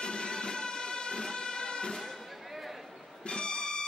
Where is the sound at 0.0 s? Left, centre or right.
Left.